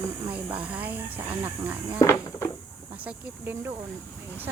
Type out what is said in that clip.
May bahay sa anak nga niya. Eh, masikip din doon. Eh,